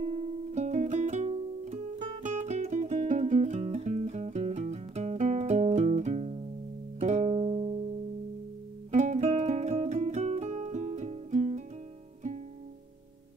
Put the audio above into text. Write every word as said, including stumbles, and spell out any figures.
(no speech)